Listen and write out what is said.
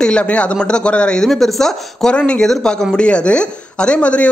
இல்லை அப்படின்னு அது மட்டும் தான் குறை, வேறு எதுவுமே பெருசாக குறை நீங்கள் எதிர்பார்க்க முடியாது. அதே மாதிரி.